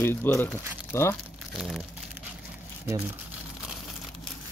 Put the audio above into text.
بركة صح؟ يلا.